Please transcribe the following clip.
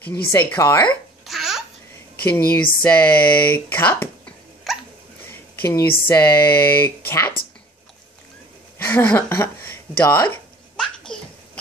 Can you say car? Car. Can you say cup? Can you say cat? Dog?